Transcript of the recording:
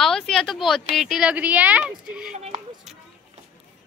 आओ सिया तो बहुत प्रीटी लग रही है।